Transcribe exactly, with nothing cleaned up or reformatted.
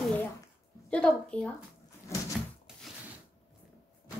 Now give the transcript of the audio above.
예요. 뜯어볼게요.